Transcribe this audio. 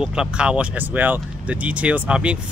Club Car Wash as well. The details are being